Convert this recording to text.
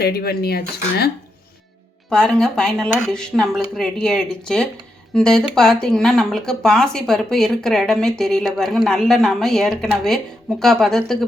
Ready பண்ணியாச்சுங்க. பாருங்கள், ஃபைனலாக dish நம்மளுக்கு ரெடி ஆகிடுச்சு. இந்த இது பார்த்திங்கன்னா நம்மளுக்கு பாசி பருப்பு இருக்கிற இடமே தெரியல பாருங்கள். நல்லா நாம் ஏற்கனவே முக்கால் பதத்துக்கு.